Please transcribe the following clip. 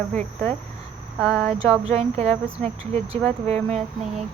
भेटतो आहे. Job join केल्यापासून ॲक्च्युली अजिबात वेळ मिळत नाही आहे.